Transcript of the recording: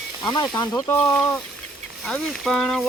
આમાંય કાંધો તો આવી જ પણ.